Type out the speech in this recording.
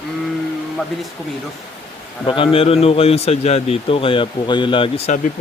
Mabilis kumilos. Baka meron ho kayong sadya dito, kaya po kayo lagi. Sabi po.